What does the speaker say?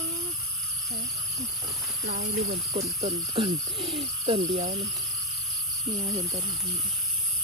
หลายอยู่บนก้นต้น ต้นเดียวนี่ นี่เห็นต้นนี้